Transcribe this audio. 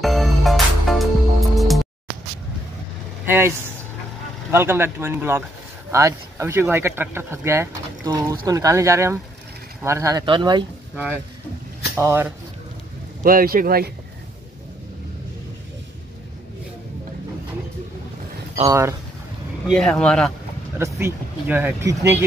Hey guys, welcome back to my blog. आज अभिषेक भाई का ट्रैक्टर फंस गया है तो उसको निकालने जा रहे हैं हम। हमारे साथ है तरुण भाई और वो है अभिषेक भाई, और ये है हमारा रस्सी जो है खींचने के।